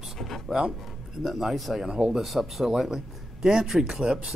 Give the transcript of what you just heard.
Well, isn't that nice? I can hold this up so lightly. Gantry clips.